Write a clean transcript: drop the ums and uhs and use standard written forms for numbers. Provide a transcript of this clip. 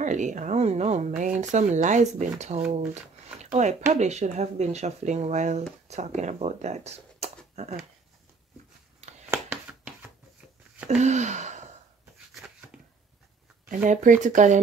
I don't know, man. Some lies been told. Oh, I probably should have been shuffling while talking about that. And I pray to God.